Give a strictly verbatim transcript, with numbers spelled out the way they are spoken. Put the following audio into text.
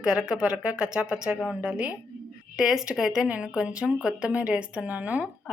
గరక బరక కచ్చాపచ్చాగా ఉండాలి. టేస్ట్కి అయితే నేను కొంచెం కొత్తిమీర వేస్తున్నాను.